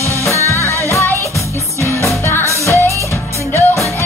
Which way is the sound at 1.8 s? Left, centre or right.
Left.